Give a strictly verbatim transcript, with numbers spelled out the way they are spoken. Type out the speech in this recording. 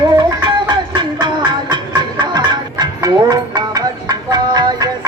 ஓம் நம சிவாய சிவாய ஓம் நம சிவாய.